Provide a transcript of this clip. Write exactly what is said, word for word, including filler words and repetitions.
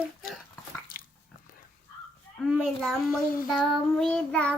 Mida, mida, mida.